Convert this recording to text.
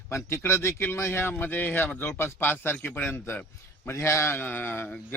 पण तिकडं देखील ना ह्या म्हणजे ह्या जवळपास 5 तारखेपर्यंत म्हणजे ह्या.